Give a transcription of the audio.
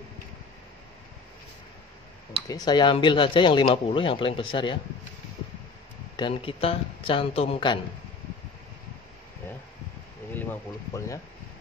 Oke, saya ambil saja yang 50 yang paling besar ya. Dan kita cantumkan. Ya, ini 50 voltnya.